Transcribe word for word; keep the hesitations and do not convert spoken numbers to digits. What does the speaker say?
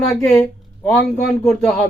আপনাকে অঙ্কন করতে হবে।